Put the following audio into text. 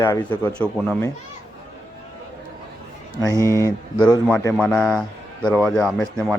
આવી શકો છો પૂનમે. અહીં દરરોજ માટે માના દરવાજા હંમેશને માટે.